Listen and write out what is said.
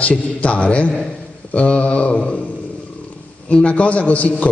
Accettare una cosa così.